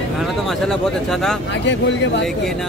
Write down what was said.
खाना तो माशाल्लाह बहुत अच्छा था, आगे खोल के, लेकिन।